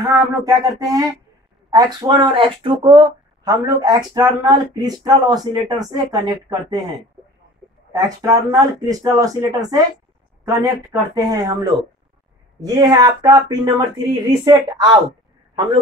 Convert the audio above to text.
हम लोग क्या करते हैं, X1 और X2 को हम लोग external crystal oscillator से कनेक्ट करते हैं, external crystal oscillator से कनेक्ट करते हैं हम लोग। ये है आपका pin number 3 reset out. हम लोग।